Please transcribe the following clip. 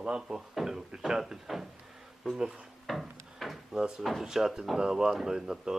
Лампу, це выключатель. Тут у нас выключатель на ванну і на туалет.